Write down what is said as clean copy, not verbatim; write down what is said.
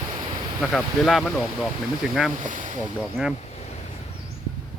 นะครับ เวลามันออกดอกเนี่ยมันจะงามครับออกดอกงาม